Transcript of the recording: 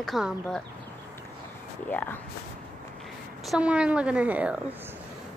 Come, but yeah. Somewhere in Laguna Hills.